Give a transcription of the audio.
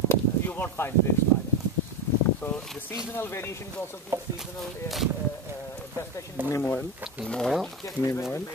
You won't find the spider. So the seasonal variation is also the seasonal infestation. Neem oil. Neem oil. Neem oil.